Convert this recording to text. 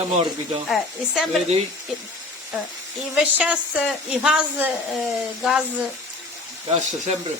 Morbido. І sempre, Vedi? І весь час і газ. Gas sempre.